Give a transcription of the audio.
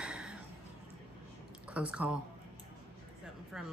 Close call. Something from